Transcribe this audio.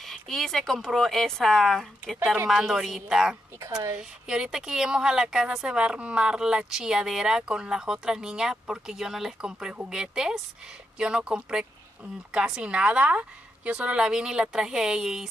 Y se compró esa que está armando ahorita. Y ahorita que lleguemos a la casa se va a armar la chilladera con las otras niñas porque yo no les compré juguetes. Yo no compré casi nada. Yo solo la vine y la traje a ella y